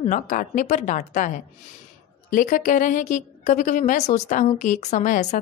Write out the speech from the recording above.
न काटने पर डांटता है। लेखक कह रहे हैं कि कभी कभी मैं सोचता हूँ कि एक समय ऐसा